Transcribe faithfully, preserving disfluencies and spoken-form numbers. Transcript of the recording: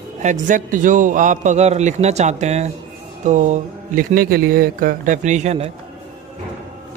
Exact जो आप अगर लिखना चाहते हैं तो लिखने के लिए एक डेफिनेशन है।